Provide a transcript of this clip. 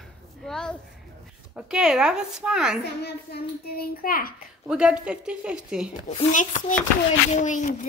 Gross. Okay, that was fun. Some of them didn't crack. We got 50-50. Next week we're doing